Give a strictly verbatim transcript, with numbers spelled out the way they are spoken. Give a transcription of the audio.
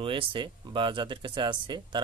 রয়েছে বা যাদের কাছে আছে তারা।